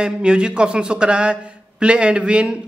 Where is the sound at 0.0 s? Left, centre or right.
Right.